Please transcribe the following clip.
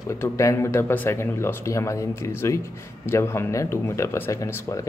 तो 10 मीटर पर second velocity हमारी इंक्रीज हुई जब हमने 2 मीटर पर सेकंड स्क्वायर का।